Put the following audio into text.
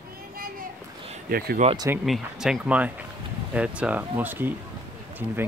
Jeg kunne godt tænke mig, at måske din ven.